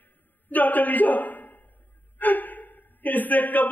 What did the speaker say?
जा, चली जा। इससे कब।